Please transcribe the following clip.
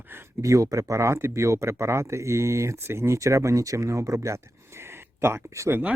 Біопрепарати, біопрепарати і це не треба нічим не обробляти. Так, пішли далі.